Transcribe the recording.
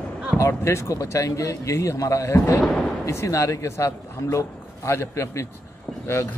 और देश को बचाएंगे, यही हमारा अहद है। इसी नारे के साथ हम लोग आज अपने अपने।